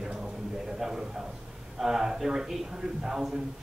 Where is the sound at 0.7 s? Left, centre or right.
Centre.